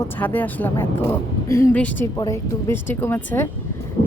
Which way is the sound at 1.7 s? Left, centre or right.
Left.